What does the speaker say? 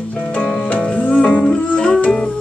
Ooh.